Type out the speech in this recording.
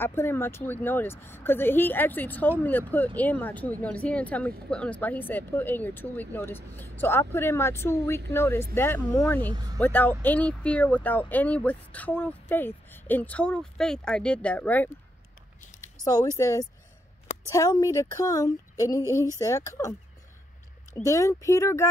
I put in my 2-week notice because he actually told me to put in my 2-week notice. He didn't tell me to quit on the spot. He said, put in your 2-week notice. So I put in my 2-week notice that morning without any fear, with total faith. In total faith, I did that, right? So he says, tell me to come. And he said, come. Then Peter got